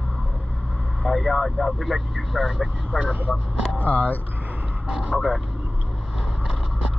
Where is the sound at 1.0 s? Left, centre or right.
Centre.